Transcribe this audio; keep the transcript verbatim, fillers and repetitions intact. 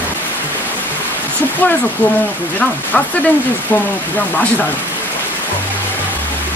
숯불에서 구워 먹는 고기랑 가스레인지에서 구워 먹는 고기랑 맛이 달라.